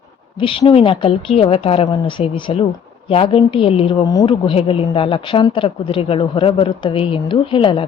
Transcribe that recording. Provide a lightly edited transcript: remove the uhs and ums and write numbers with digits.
ವಿಷ್ಣುವಿನ ಕಲ್ಕಿ ಅವತಾರವನ್ನು ಸೇವಿಸಲು ಯಾಗಂಟಿಯಲ್ಲಿರುವ ಮೂರು ಗುಹೆಗಳಿಂದ ಲಕ್ಷಾಂತರ ಕುದುರೆಗಳು ಹೊರಬರುತ್ತವೆ ಎಂದು ಹೇಳಲಾಗುತ್ತದೆ.